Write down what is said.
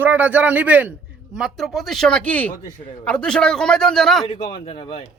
জোড়াটা যারা নিবেন মাত্র 2500 নাকি? 2500 টাকা। আর 200 টাকা কমাই দেন জানা। এটি কমান জানা ভাই।